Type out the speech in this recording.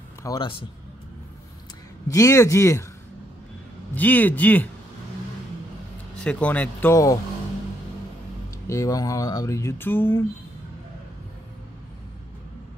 Ahora sí. Yeah. Yeah. Se conectó. Vamos a abrir YouTube.